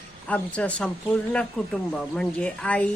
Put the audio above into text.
आमचं संपूर्ण कुटुंब म्हणजे आई.